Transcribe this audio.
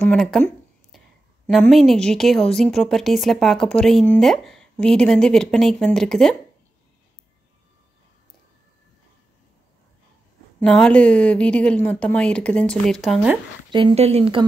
வணக்கம். நம்ம இன்னைக்கு ஜிகே ஹவுசிங் ப்ராப்பர்ட்டிஸில் பார்க்க போகிற இந்த வீடு வந்து விற்பனைக்கு வந்திருக்குது. 4 வீடுகள் மொத்தமாக இருக்குதுன்னு சொல்லியிருக்காங்க. Rental income.